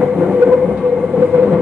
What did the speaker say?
(no speech)